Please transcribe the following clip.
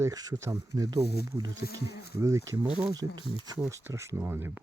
Якщо там недовго будуть такі великі морози, то нічого страшного не буде.